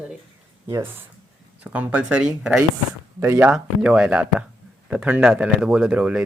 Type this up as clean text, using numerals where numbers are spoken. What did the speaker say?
Yes, so compulsory rice. तर या जेवायला आता. तर थंड आता, नाही तर बोलत राहू.